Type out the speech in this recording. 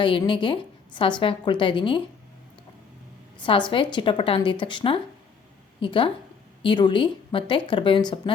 ಎಣ್ಣೆಗೆ ಸಾಸಿವೆ ಹಾಕ್ಕೊಳ್ತಾ ಇದ್ದೀನಿ. ಸಾಸಿವೆ ಚಿಟಪಟ ಅಂದಿದ ತಕ್ಷಣ ಈಗ ಈರುಳ್ಳಿ ಮತ್ತು ಕರಿಬೇವಿನ ಸೊಪ್ಪನ್ನ.